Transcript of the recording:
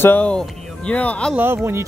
So, you know, I love when you